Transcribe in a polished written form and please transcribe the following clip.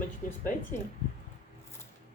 Смачні спеції.